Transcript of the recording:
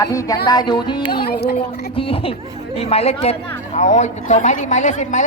ที่ยังได้อยู่ที่โอ้โหที่หมายเลข7เอาส่งให้ที่หมายเลข10หมายเลข